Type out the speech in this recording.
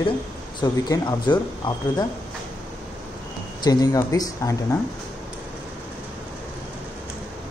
So we can observe after the changing of this antenna.